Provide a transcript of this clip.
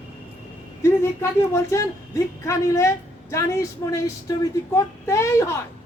তিনি দীক্ষা দিয়ে বলছেন, দীক্ষা নিলে জানিস মনে ইষ্টভীতি করতেই হয়।